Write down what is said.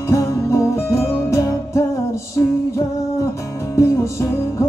看我丢掉他的西装，比我星空。